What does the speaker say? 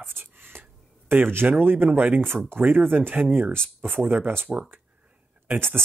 They have generally been writing for greater than 10 years before their best work. And it's the